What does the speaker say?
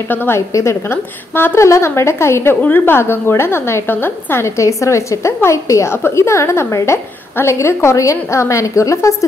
നന്നായിട്ടൊന്ന് വൈപ്പ് ചെയ്തെടുക്കണം. മാത്രമല്ല നമ്മുടെ കൈയിന്റെ ഉൾഭാഗം കൂടെ നന്നായിട്ടൊന്ന് സാനിറ്റൈസർ വെച്ചിട്ട് വൈപ്പ് ചെയ്യുക. അപ്പോൾ ഇതാണ് നമ്മളുടെ അല്ലെങ്കിൽ കൊറിയൻ മാനിക്യൂറിലെ ഫസ്റ്റ്.